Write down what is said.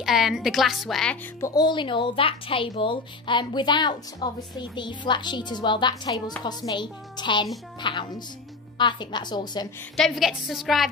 The glassware, but all in all, that table, without obviously the flat sheet as well, that table's cost me £10. I think that's awesome. Don't forget to subscribe.